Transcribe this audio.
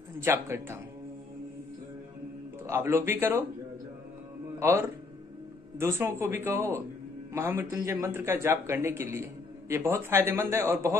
जाप करता हूँ। तो आप लोग भी करो और दूसरों को भी कहो महामृत्युंजय मंत्र का जाप करने के लिए। ये बहुत फायदेमंद है और बहुत।